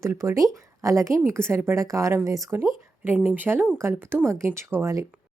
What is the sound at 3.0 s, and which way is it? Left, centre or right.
Speech, right.